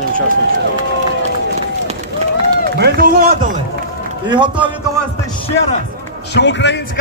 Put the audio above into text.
Часом. Ми доводили і готові довести ще раз, що українська